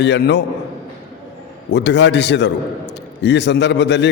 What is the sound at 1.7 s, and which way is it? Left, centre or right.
A man's voice, left.